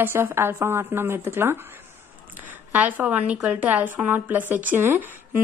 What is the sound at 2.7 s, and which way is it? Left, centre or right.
A woman's voice, right.